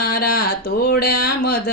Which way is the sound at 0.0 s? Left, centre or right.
Left.